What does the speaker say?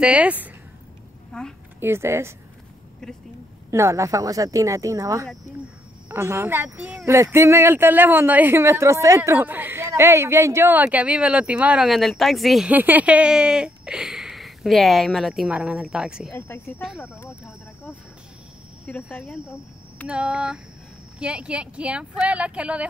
¿Ustedes? ¿Ah? ¿Y ustedes? Cristina. No, la famosa Tina, Tina, va. La Tina. Ajá. Tina, Tina. Les timen el teléfono ahí en nuestro centro. Ey, bien yo, que a mí me lo timaron en el taxi. Bien, me lo timaron en el taxi. El taxista lo robó, que es otra cosa. Si lo está viendo. No. ¿Quién fue la que lo dejó?